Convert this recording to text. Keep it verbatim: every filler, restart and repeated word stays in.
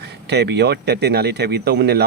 ထည့်ပြီးတော့တက်တင်တာလေးထည့်ပြီးသုံးမိနစ်လောက်။